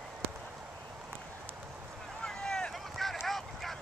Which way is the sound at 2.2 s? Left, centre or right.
Centre.